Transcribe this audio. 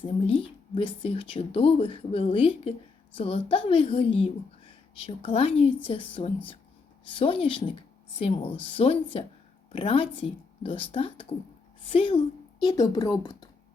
Землі без цих чудових, великих, золотавих голівок, що кланяються сонцю. Соняшник – символ сонця, праці, достатку, силу і добробуту.